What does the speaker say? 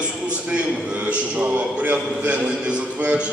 Зв'язку з тим, що порядок денний не затверджений.